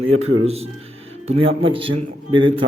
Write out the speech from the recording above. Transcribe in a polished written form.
Yapıyoruz. Bunu yapmak için beni